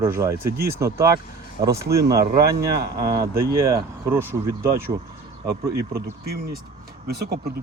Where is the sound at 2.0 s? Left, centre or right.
Right.